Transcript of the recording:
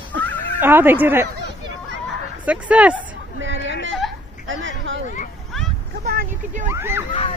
Oh, they did it. Success. Maddie, I met Holly. Come on, you can do it, kids.